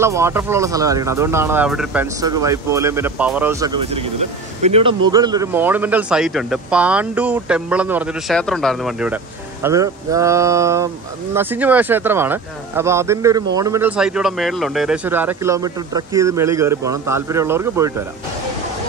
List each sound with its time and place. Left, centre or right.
0.0 s speech: centre